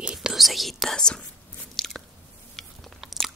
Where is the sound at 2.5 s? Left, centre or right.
Centre.